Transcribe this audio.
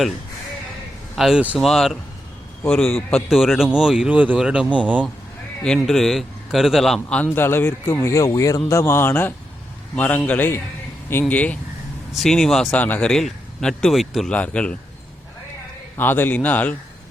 அது சுமார் ஒரு 10 வருடமோ 20 வருடமோ என்று கருதலாம். அந்த அளவிற்கு மிக உயர்ந்தமான மரங்களை இங்கே சீனிவாசா நகரில் நட்டு வைத்துள்ளார்கள். ஆதலினால்.